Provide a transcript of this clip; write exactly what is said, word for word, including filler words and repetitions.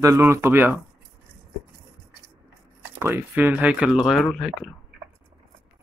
ده اللون الطبيعي اهو. طيب فين الهيكل اللي غيره؟ الهيكل اهو.